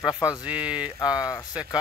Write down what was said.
Para fazer a secagem.